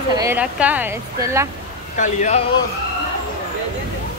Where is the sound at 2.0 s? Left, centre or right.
Left.